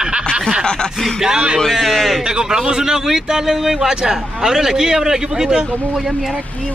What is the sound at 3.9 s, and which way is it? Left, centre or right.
Speech, centre.